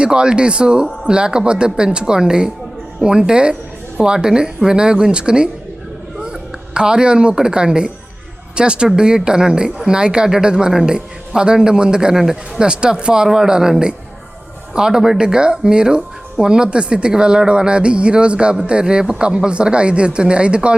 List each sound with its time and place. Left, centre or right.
0.0 s speech: centre
6.7 s speech: centre